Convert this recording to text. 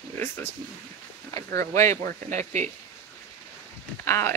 This is my girl way more connected. I'll